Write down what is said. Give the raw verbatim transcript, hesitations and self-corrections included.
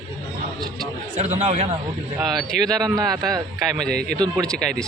Sir, नाव घ्या ना वकील. अ, ठेवीदारांना आता काय म्हणजे इथून पुढची काय दिशा?